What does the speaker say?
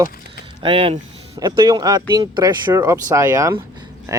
Ayan. Ito yung ating Treasure of Siam.